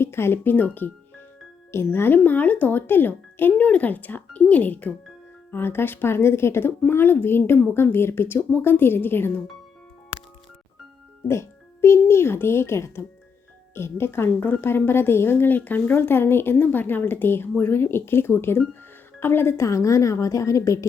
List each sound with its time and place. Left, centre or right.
0.0 s speech: left
1.7 s speech: left
5.5 s speech: left
11.3 s speech: left
14.3 s speech: left